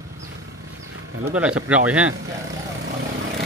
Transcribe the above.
Lúc đó là sụp rồi ha.